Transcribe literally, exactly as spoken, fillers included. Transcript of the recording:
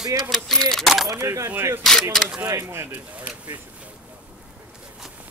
Be able to see it on your gun too if you get one of those breaks. Same windage.